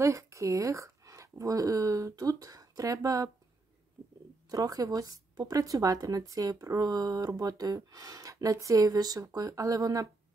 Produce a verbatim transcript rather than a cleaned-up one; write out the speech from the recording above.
Легких. Тут треба трохи ось попрацювати над цією роботою, над цією вишивкою, але вона